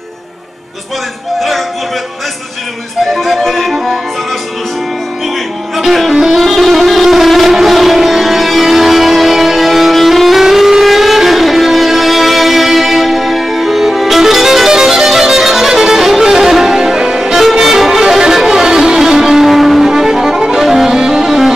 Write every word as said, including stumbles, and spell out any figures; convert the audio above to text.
Gospodin Dragan Kurbet, najsrećniji violista i najbolji za našu dušu. Bugi, napred!